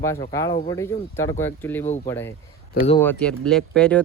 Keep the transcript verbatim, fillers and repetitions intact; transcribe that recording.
પાછો કાળો પડી ગયો ને, તડકો એકચ્યુઅલી બહુ પડે છે. તો જો અત્યારે બ્લેક પહેર્યો.